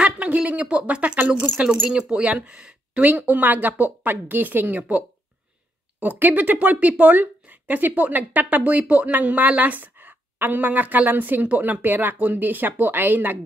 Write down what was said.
Lahat ng hiling nyo po, basta kalugog-kalugin nyo po yan tuwing umaga po, paggising nyo po. Okay, beautiful people? Kasi po, nagtataboy po ng malas ang mga kalansing po ng pera, kundi siya po ay